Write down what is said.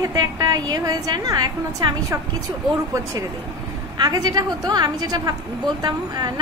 খেতে একটা ইয়ে হয়ে যায় না, এখন হচ্ছে আমি সবকিছু ওর উপর ছেড়ে দিই। আগে যেটা হতো, আমি যেটা বলতাম না।